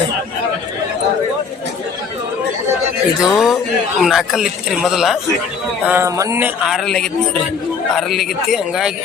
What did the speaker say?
ಇದು ನಾಲ್ಕಲ್ಲಿ ಇತ್ತು ಮೊದಲ, ಮೊನ್ನೆ ಆರಲ್ಲಿ ಆಗೈತಿ ನೋಡ್ರಿ, ಆರಲ್ಲಿ ಆಗೈತಿ. ಹಂಗಾಗಿ.